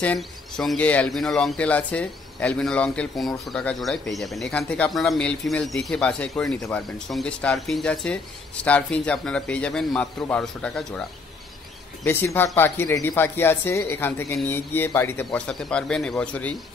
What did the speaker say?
সঙ্গে albino longtail আছে, albino long tail 1500 টাকা জোড়ায় পেয়ে যাবেন। এখান থেকে আপনারা মেল ফিমেল দেখে বাছাই করে নিতে পারবেন। সঙ্গে স্টারফিঞ্চ আছে, স্টারফিঞ্চ আপনারা পেয়ে যাবেন মাত্র 1200 টাকা জোড়া। বেশিরভাগ পাখি রেডি পাখি আছে, এখান থেকে নিয়ে গিয়ে বাড়িতে বসাতে পারবেন এবছরেই।